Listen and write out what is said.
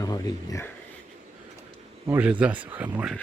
Рівня. Може, засуха, може.